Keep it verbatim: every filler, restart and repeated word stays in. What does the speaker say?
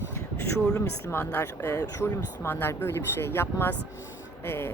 Şuurlu Müslümanlar, e, şuurlu Müslümanlar böyle bir şey yapmaz. E,